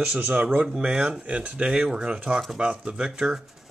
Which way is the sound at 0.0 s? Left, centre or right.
Right.